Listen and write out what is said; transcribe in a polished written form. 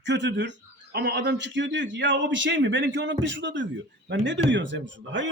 Kötüdür. Ama adam çıkıyor diyor ki ya o bir şey mi? Benimki onu bir suda dövüyor. Ben ne dövüyorsun sen bir suda? Hayır.